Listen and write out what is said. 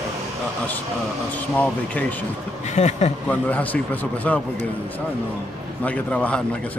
A small vacation cuando es así peso pesado, porque, ¿sabes? No hay que trabajar, no hay que hacer.